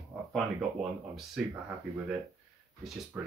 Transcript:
I've finally got one. I'm super happy with it. It's just brilliant.